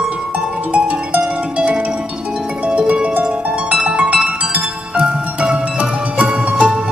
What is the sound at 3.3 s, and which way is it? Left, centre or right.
Music, right.